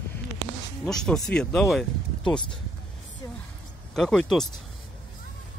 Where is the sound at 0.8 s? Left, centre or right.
Centre.